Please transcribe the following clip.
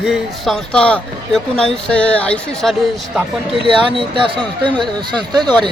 ही संस्था 1980 साली स्थापन केली आणि त्या संस्थेद्वारे.